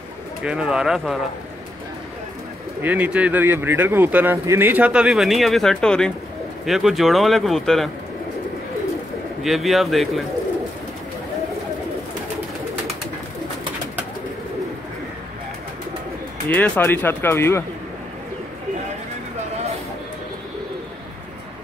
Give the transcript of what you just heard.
ये नज़ारा सारा। ये नीचे इधर ये ब्रीडर कबूतर हैं, ये नई छत अभी बनी है, अभी सेट हो रही है। ये कुछ जोड़ों वाले कबूतर हैं, ये भी आप देख लें। ये सारी छत का व्यू है।